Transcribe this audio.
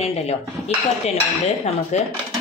ഉണ്ടല്ലോ, ഈ കൊറ്റന കൊണ്ട് നമുക്ക്